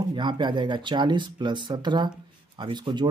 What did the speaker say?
यहाँ पे आ जाएगा 40 प्लस 17। अब इसको जोड़।